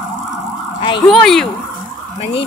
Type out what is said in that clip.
Hi. Who are you? My name.